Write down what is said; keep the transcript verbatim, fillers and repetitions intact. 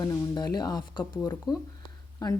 ఉండాలి, half cup వరకు. అంటే.